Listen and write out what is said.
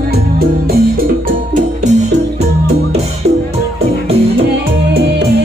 (no speech)